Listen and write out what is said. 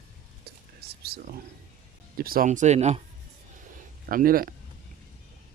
12 12 เซนเอา ตามนี้แหละ